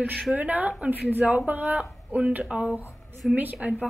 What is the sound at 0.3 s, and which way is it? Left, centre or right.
A woman's voice, right.